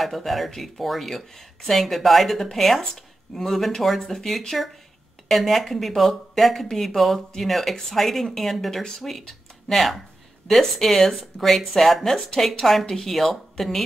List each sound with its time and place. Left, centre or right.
0.0 s speech: centre